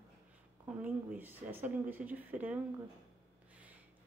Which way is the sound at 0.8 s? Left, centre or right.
Centre.